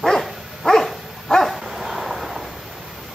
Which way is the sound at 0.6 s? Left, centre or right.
Centre.